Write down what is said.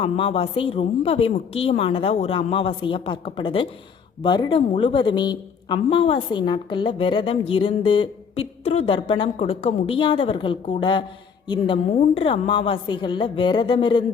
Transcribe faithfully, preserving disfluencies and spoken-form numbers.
அமாவாசை ரொம்பவே முக்கியமானதாக ஒரு அமாவாசையாக பார்க்கப்படுது. வருடம் முழுவதுமே அமாவாசை நாட்களில் விரதம் இருந்து பித்ரு தர்ப்பணம் கொடுக்க முடியாதவர்கள் கூட இந்த மூன்று அமாவாசைகளில் விரதமிருந்து.